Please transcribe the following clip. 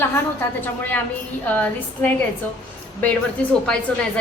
लहान होता, त्याच्यामुळे आम्ही रिस्क नाही घ्यायचो, बेडवरती झोपायचो नाही.